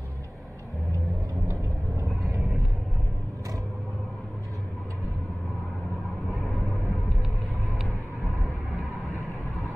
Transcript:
(no speech)